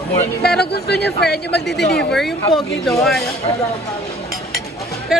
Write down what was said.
Pero gusto niya, friend, yung magde-deliver, yung pogi doon. Pero